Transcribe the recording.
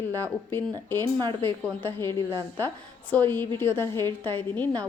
ಇಲ್ಲ, ಉಪ್ಪಿನ ಏನು ಮಾಡಬೇಕು ಅಂತ ಹೇಳಿಲ್ಲ ಅಂತ. ಸೊ ಈ ವಿಡಿಯೋದಲ್ಲಿ ಹೇಳ್ತಾ ಇದ್ದೀನಿ. ನಾವು.